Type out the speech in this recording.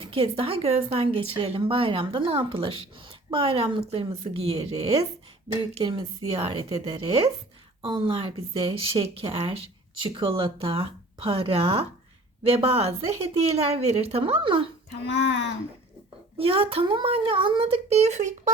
Bir kez daha gözden geçirelim. Bayramda ne yapılır? Bayramlıklarımızı giyeriz, büyüklerimizi ziyaret ederiz. Onlar bize şeker, çikolata, para ve bazı hediyeler verir, tamam mı? Tamam. Ya tamam anne, anladık be İkbal.